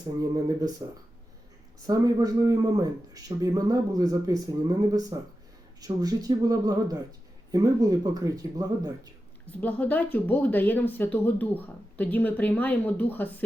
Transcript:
На небесах. Самий важливий момент, щоб імена були записані на небесах, щоб в житті була благодать, і ми були покриті благодаттю. З благодаттю Бог дає нам Святого Духа. Тоді ми приймаємо Духа.